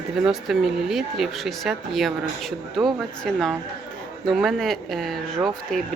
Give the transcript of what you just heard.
90 мл, 60 євро. Чудова ціна. Ну, у мене жовтий.